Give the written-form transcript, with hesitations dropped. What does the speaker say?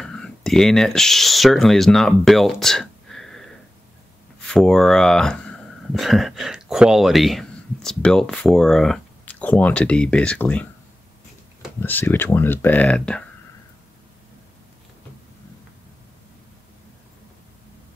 The Anet certainly is not built for quality. It's built for quantity, basically. Let's see which one is bad.